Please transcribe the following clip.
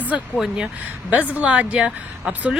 Беззаконня, безвладдя, абсолютно.